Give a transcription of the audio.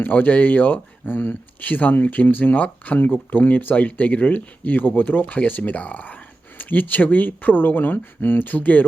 어제에 이어 희산 김승학 한국 독립사 일대기를 읽어보도록 하겠습니다. 이 책의 프롤로그는 두 개로